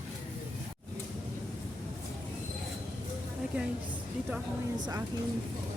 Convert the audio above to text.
Hi guys, dito ako ngayon sa aking